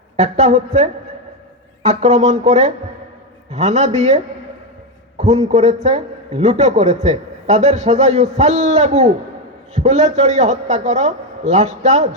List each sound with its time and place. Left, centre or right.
0.2 s a man's voice: right